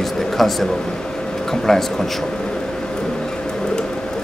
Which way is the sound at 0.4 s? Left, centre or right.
Centre.